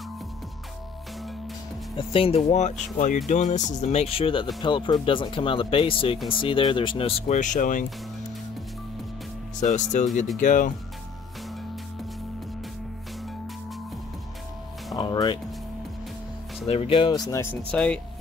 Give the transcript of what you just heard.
A thing to watch while you're doing this is to make sure that the pellet probe doesn't come out of the base, so you can see there, there's no square showing. So it's still good to go. Alright, so there we go, it's nice and tight.